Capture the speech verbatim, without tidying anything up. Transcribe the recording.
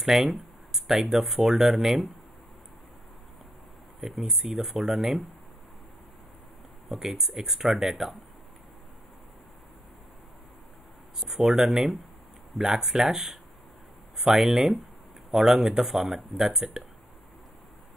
Line, type the folder name. Let me see the folder name. Okay, it's extra data. Folder name, black slash, file name along with the format. That's it.